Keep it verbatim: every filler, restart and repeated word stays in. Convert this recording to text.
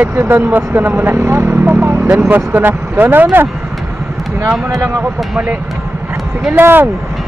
Diretso Don Bosco na muna. Don Bosco na. Ikaw na una. Sinama na lang ako pag mali. Sige lang.